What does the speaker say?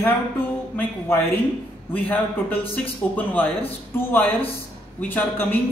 Have to make wiring. We have total 6 open wires, 2 wires which are coming.